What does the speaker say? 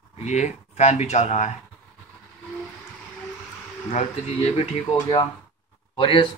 ये फ़ैन भी चल रहा है। वेल तो जी ये भी ठीक हो गया। और ये।